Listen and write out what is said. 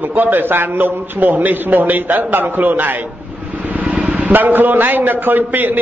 ង្គតដោយសារនំឈ្មោះនេះឈ្មោះនេះទៅដឹងខ្លួនឯង ដឹងខ្លួនឯងនឹកឃើញពាក្យ។